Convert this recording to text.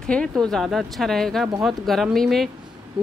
तो ज़्यादा अच्छा रहेगा। बहुत गर्मी में।